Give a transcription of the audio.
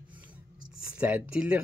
Tettɛettili.